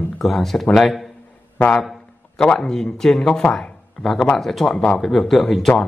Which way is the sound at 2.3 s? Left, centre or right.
Centre.